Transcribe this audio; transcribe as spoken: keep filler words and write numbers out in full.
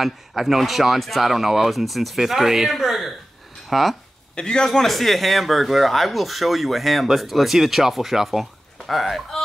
I've known Sean since, I don't know, I was in since fifth grade. Hamburger. Huh? If you guys want to see a Hamburglar, I will show you a Hamburglar. Let's, let's see the chuffle shuffle. All right.